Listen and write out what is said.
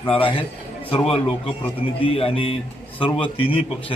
आहेत. सर्व लोकप्रतिनिधी आणि सर्व तिन्ही पक्ष.